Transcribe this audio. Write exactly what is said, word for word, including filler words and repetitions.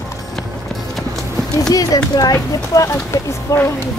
This isn't right. The poor is poor.